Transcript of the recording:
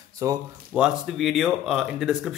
So watch the video in the description.